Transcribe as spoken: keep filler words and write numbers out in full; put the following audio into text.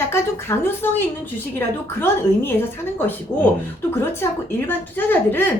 약간 좀 강요성이 있는 주식이라도 그런 의미에서 사는 것이고 음. 또 그렇지 않고 일반 투자자들은.